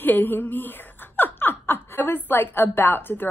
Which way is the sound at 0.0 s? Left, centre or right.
Left.